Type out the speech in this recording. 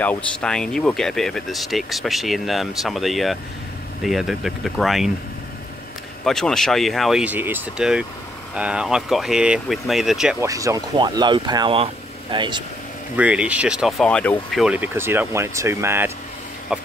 Old stain. You will get a bit of it that sticks, especially in some of the grain. But I just want to show you how easy it is to do. I've got here with me the Jetwash is on quite low power. It's just off idle purely because you don't want it too mad. I've